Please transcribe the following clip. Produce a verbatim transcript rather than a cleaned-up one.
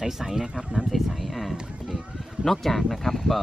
ใสๆนะครับ น้ำใสๆอ่าโอเคนอกจากนะครับเอ่อ